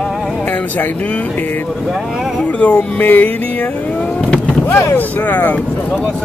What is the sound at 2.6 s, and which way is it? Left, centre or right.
Speech, left.